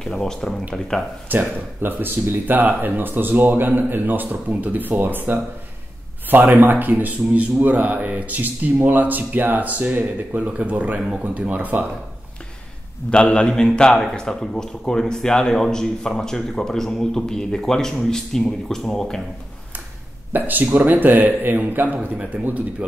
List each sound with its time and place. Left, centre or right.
0.0 s a man's voice: centre
1.3 s speech: right
13.1 s a man's voice: centre
20.3 s speech: right
22.1 s speech: centre